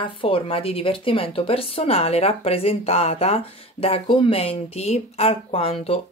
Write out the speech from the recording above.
Forma di divertimento personale rappresentata da commenti alquanto